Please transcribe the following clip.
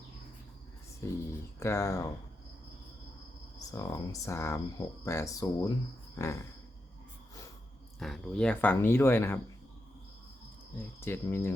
4 9 2 3 6 8 0ดูแยกฝั่งนี้ด้วยนะครับ เลข7มี1